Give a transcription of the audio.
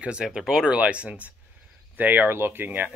Because they have their boater license, they are looking at,